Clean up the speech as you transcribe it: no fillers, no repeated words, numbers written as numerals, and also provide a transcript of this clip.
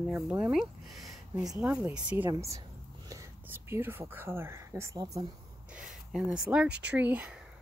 They're blooming. And these lovely sedums. This beautiful color. Just love them. And this large tree.